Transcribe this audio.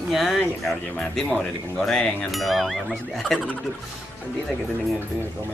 Ya kalau dia mati mau udah di penggorengan dong. Kalau masih di air hidup. Sedih lah kita dengar komen.